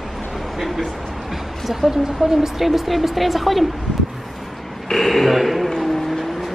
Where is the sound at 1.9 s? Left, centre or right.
Centre.